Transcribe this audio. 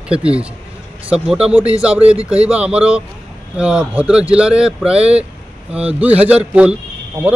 କ୍ଷତି ହେଇଛି। ସବୁ ମୋଟାମୋଟି ହିସାବରେ ଯଦି କହିବା, ଆମର ଭଦ୍ରକ ଜିଲ୍ଲାରେ ପ୍ରାୟ 2000 ପୋଲ୍ ଆମର।